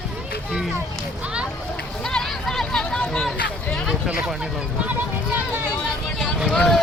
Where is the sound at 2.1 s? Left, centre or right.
Centre.